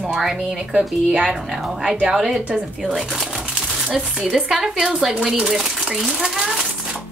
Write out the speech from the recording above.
More. I mean, it could be, I don't know. I doubt it. It doesn't feel like it though. Let's see. This kind of feels like Winnie whipped cream, perhaps.